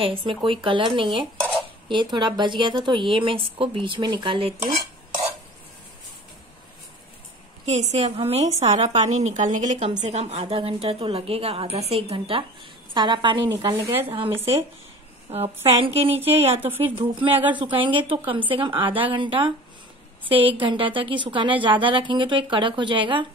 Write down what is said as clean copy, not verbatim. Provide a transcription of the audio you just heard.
इसमें कोई कलर नहीं है। ये थोड़ा बच गया था तो ये मैं इसको बीच में निकाल लेती हूँ। इसे अब हमें सारा पानी निकालने के लिए कम से कम आधा घंटा तो लगेगा, आधा से 1 घंटा। सारा पानी निकालने के बाद हम इसे फैन के नीचे या तो फिर धूप में अगर सुखाएंगे तो कम से कम आधा घंटा से 1 घंटा तक ही सुखाना है। ज़्यादा रखेंगे तो एक कड़क हो जाएगा।